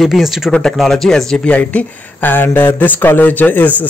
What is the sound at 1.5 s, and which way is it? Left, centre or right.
A man's voice, left.